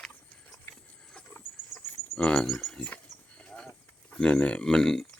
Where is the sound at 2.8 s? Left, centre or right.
Centre.